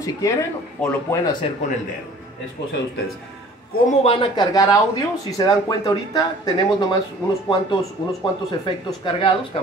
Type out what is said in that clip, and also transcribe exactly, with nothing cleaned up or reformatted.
Si quieren, o lo pueden hacer con el dedo. Es cosa de ustedes. ¿Cómo van a cargar audio? Si se dan cuenta ahorita, tenemos nomás unos cuantos, unos cuantos efectos cargados.